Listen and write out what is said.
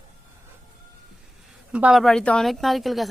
বাবার বাড়িতে অনেক নারকেল গাছ।